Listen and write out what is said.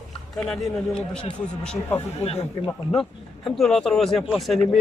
كان علينا اليوم باش نفوزوا، باش نبقاو في البوديوم كما قلنا. الحمد لله، troisième place.